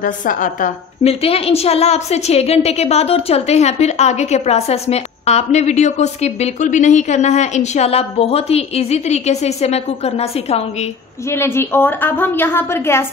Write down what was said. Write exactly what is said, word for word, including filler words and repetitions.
सा आटा। मिलते हैं इंशाल्लाह आपसे छह घंटे के बाद और चलते हैं फिर आगे के प्रोसेस में। आपने वीडियो को स्किप बिल्कुल भी नहीं करना है, इंशाल्लाह बहुत ही इजी तरीके से इसे मैं कुक करना सिखाऊंगी। ये लें जी, और अब हम यहाँ पर गैस।